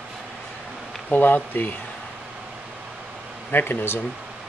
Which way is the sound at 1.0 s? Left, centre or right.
Left.